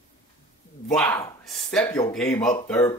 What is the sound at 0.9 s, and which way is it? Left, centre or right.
Speech, centre.